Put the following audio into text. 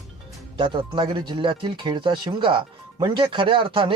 त्यात रत्नागिरी जिल्ह्यातील खेडचा शिमगा म्हणजे खऱ्या अर्थाने.